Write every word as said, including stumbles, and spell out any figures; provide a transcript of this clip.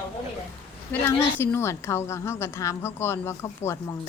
เวลาเราสินวดเขาก็เราก็ถามเขาก่อนว่าเขาปวดหม้อง